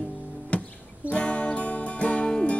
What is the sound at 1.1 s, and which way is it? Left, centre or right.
Music, left.